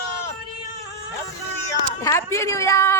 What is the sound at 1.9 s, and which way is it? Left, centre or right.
Speech, centre.